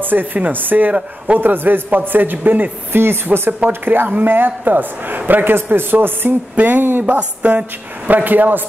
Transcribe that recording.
Ser financeira, outras vezes pode ser de benefício. Você pode criar metas para que as pessoas se empenhem bastante, para que elas